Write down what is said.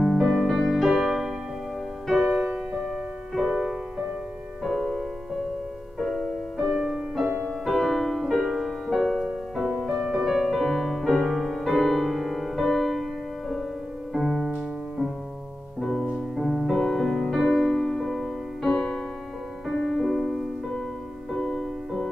(no speech)